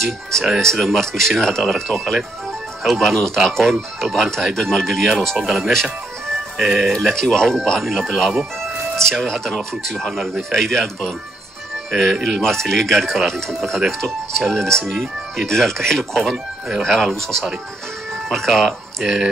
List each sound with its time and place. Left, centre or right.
0.0 s speech: centre
5.4 s speech: centre
5.7 s music: centre
6.5 s speech: centre
6.9 s speech: centre
18.3 s speech: centre